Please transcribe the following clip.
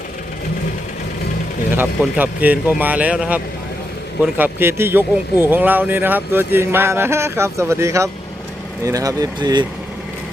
นี่นะครับ คนขับเครนก็มาแล้วนะครับ คนขับเครนที่ยกองค์ปู่ของเรานี่นะครับ ตัวจริงมานะครับ สวัสดีครับ นี่นะครับ FC.